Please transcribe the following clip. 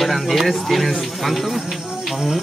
Eran 10, ¿tienes cuánto?